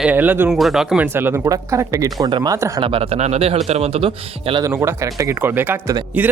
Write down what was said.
ಎಲ್ಲದನ್ನು ಕೂಡ ಡಾಕ್ಯುಮೆಂಟ್ಸ್ ಎಲ್ಲದನ್ನು ಕೂಡ ಕರೆಕ್ಟಾಗಿ ಇಟ್ಕೊಂಡ್ರೆ ಮಾತ್ರ ಹಣ ಬರುತ್ತೆ. ನಾನು ಅದೇ ಹೇಳ್ತಾ ಇರುವಂಥದ್ದು, ಎಲ್ಲದನ್ನು ಕೂಡ ಕರೆಕ್ಟಾಗಿ ಇಟ್ಕೊಳ್ಬೇಕಾಗ್ತದೆ.